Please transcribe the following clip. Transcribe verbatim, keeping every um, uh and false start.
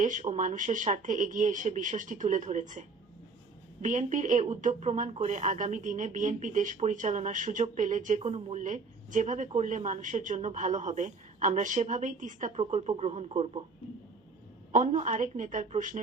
দেশ ও মানুষের স্বার্থে এগিয়ে এসে বিষয়টি তুলে ধরেছে। বিএনপির এ উদ্যোগ প্রমাণ করে আগামী দিনে বিএনপি দেশ পরিচালনার সুযোগ পেলে যে কোনো মূল্যে, যেভাবে করলে মানুষের জন্য ভালো হবে, আমরা সেভাবেই তিস্তা প্রকল্প গ্রহণ করব। অন্য আরেক নেতার প্রশ্নের।